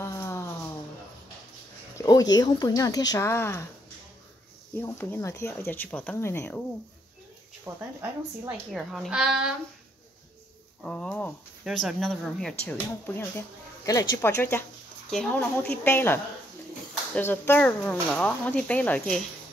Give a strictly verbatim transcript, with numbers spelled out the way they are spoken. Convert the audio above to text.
Wow. Ô, chị không bưng nhau thế sao? Chị không bưng nhau thế, ở giờ chỉ bỏ tăng này nè. Ô, chỉ bỏ tăng. I don't see light here, honey. Um. Oh, there's another room here too. Chị không bưng nhau thế. Cái này chỉ bỏ cho cha. Chị không nó không thi bê rồi. There's a third room đó, không thi bê rồi chị.